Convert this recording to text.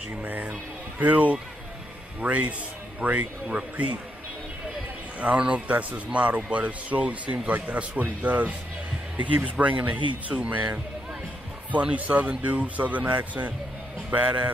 Man. Build, race, break, repeat. I don't know if that's his motto, but it surely seems like that's what he does. He keeps bringing the heat too, man. Funny Southern dude, Southern accent, badass.